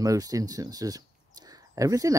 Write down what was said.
Most instances. Everything.